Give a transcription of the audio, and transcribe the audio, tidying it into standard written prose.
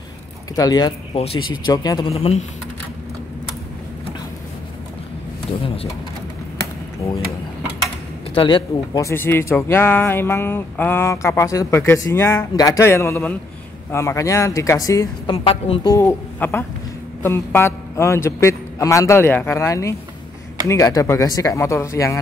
Kita lihat posisi joknya teman-teman. Joknya masih. Oh iya. Kita lihat posisi joknya emang kapasitas bagasinya nggak ada ya teman-teman. Makanya dikasih tempat untuk apa? Tempat jepit mantel ya, karena ini nggak ada bagasi kayak motor yang